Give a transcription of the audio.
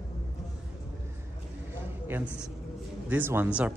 And these ones are